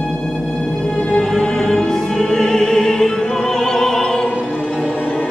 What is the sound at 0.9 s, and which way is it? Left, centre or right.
Music, centre.